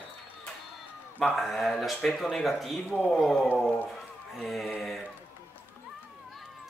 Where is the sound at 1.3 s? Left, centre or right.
Centre.